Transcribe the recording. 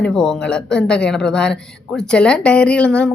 അനുഭവങ്ങൾ എന്തൊക്കെയാണ് പ്രധാന? ചില ഡയറികളെന്ന്.